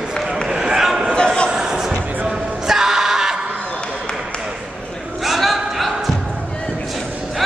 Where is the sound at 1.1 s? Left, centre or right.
Left.